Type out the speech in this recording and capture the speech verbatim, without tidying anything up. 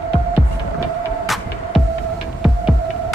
(no speech)